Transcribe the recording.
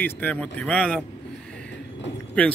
Triste, motivada.